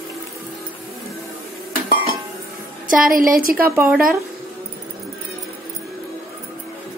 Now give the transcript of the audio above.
4 इलायची का पाउडर।